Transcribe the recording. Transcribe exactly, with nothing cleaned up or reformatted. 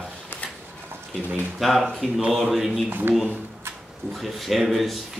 כמיתר כינור לניגון וכחבל.